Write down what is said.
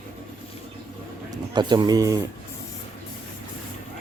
ก็จะมี